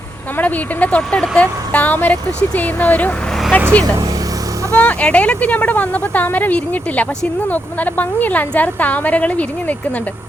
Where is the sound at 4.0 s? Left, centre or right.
Right.